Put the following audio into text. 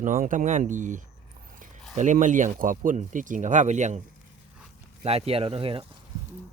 น้องทำงานดี ก็เลยมาเลี้ยงขอบคุณที่จริงก็พาไปเลี้ยง หลายเที่ยแล้วเนาะเฮ้ยเนาะ